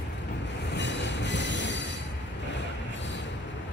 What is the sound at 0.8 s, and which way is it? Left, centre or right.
Train, left.